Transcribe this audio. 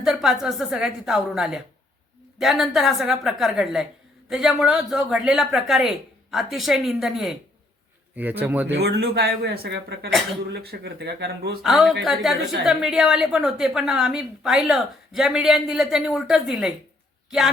नंतर 5 वाजता सगळ्या तिथं आवरून आल्या. त्यानंतर हा सगळा प्रकार घडलाय. त्याच्यामुळं जो घडलेला प्रकार आहे अतिशय निंदनीय आहे. याच्यामध्ये निवडणूक आयोग या सगळ्या प्रकाराकडे दुर्लक्ष करते का? कारण रोज काही ना काहीतरी अहो, त्या दिवशी तर घडत आहे. मीडियावाले पण होते, पण आम्ही पाहिलं, ज्या मीडियाने दिलं त्यांनी उलटच दिलंय की.